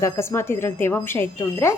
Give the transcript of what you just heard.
ಅಕಸ್ಮಾತ್ ಇದರಲ್ಲಿ ತೇವಾಂಶ ಇತ್ತು ಅಂದರೆ.